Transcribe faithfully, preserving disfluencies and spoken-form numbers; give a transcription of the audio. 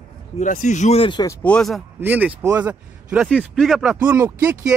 Juraci Júnior e sua esposa, linda esposa. Juraci, explica pra turma o que que é.